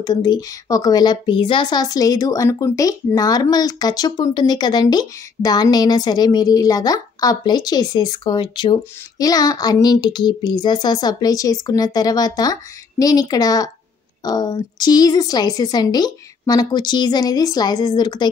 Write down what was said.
ఒకవేళ pizza sauce లేదు అనుకుంటే నార్మల్ కచప్ ఉంటుంది కదండి, దాన్నైనా సరే మీరు ఇలాగా అప్లై చేసేసుకోవచ్చు. ఇలా అన్నింటికి pizza sauce apply చేసుకున్న తర్వాత నేను ఇక్కడ చీజ్ స్లైసెస్ అండి, మనకు చీజ్ అనేది స్లైసెస్ దొరుకుతాయి.